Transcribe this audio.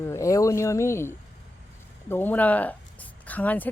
에오니엄이 너무나 강한.